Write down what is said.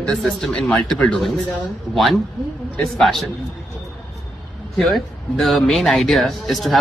The system in multiple domains. One is fashion. Here, the main idea is to have